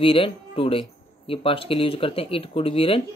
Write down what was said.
Be rain today, ये past के लिए यूज करते हैं, it could be rain.